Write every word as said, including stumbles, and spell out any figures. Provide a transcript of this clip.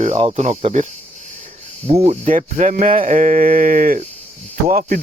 altı nokta bir. Bu depreme e, tuhaf bir